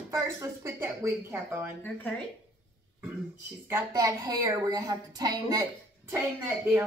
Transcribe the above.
First, let's put that wig cap on. Okay. She's got that hair. We're gonna have to tame that down.